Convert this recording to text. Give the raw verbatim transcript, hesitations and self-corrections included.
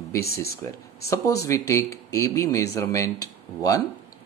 B C square. Suppose we take A B measurement one.